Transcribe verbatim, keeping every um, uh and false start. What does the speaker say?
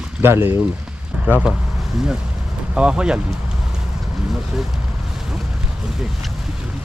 Dale de una. Rafa. Señor. Abajo hay alguien. No sé. ¿No? ¿Por qué?